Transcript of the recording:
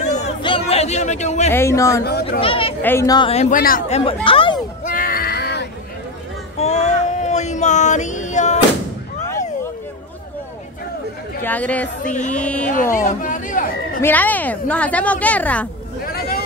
¿Quién fue? Dígame quién fue. Ey, no. Ey, no, en buena. ¡Ay! ¡Ay, María! ¡Ay! ¡Qué agresivo! Mira, ve, nos hacemos guerra.